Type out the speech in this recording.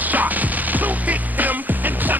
Shot. Two hit him and